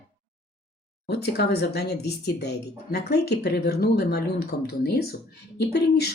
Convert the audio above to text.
От цікаве завдання 209. Наклейки перевернули малюнком донизу і перемішали.